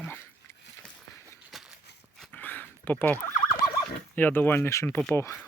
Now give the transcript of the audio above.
Попав. Я довольний, що він попав.